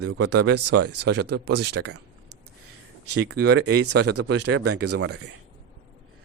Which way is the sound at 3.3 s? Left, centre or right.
Right.